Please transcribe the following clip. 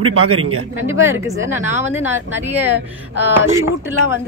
எப்படி பாக்குறீங்க? கண்டிப்பா இருக்கு சார். நான் வந்து நிறைய ஷூட்லாம் வந்து.